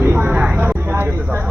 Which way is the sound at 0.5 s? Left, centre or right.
Right.